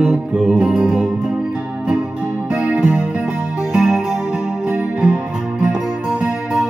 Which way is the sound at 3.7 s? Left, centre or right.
Centre.